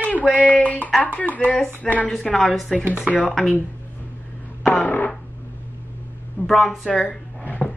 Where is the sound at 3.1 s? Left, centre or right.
Centre.